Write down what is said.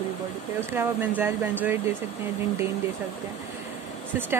पूरी बॉडी पे। उसके अलावा बेंजाइल बेंजोएट दे सकते हैं, लिंडेन दे सकते हैं। सिस्टम।